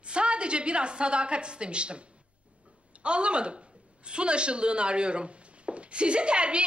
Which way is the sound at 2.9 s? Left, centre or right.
Right.